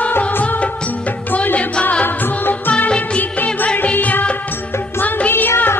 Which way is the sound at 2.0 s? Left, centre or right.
Left.